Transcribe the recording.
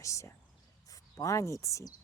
В паніці.